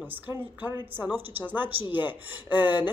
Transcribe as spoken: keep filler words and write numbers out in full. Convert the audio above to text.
Kraljica novčića znači je e,